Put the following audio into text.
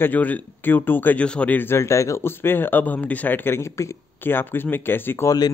का जो Q2 का जो रिजल्ट आएगा उस पर अब हम डिसाइड करेंगे कि आपको इसमें कैसी कॉल लेनी।